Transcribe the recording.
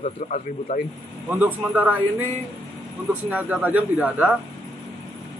Atribut lain? Untuk sementara ini, untuk senjata tajam tidak ada.